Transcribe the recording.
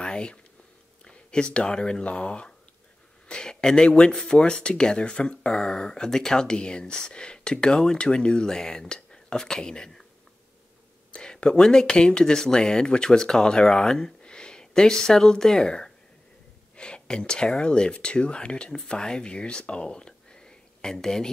His daughter-in-law. And they went forth together from Ur of the Chaldeans to go into a new land of Canaan. But when they came to this land, which was called Haran, they settled there. And Terah lived 205 years old, and then he